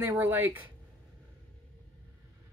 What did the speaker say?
They were like,